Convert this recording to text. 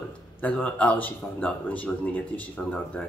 That's how she found out. When she was negative, she found out that.